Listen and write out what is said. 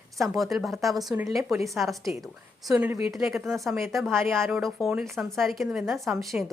സംഭവത്തിൽ ഭർത്താവ് സുനിലിനെ police arrest ചെയ്തു. സുനിൽ വീട്ടിലേക്കെത്തുന്ന സമയത്ത് ഭാര്യ ആരോടോ ഫോണിൽ സംസാരിക്കുന്നുവെന്ന് സംശയം.